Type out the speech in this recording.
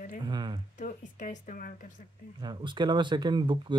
तो इसका इस्तेमाल कर सकते हैं। हाँ, उसके अलावा सेकंड बुक।